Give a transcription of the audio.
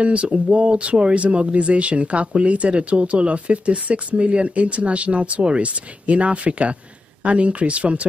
World Tourism Organization calculated a total of 56 million international tourists in Africa, an increase from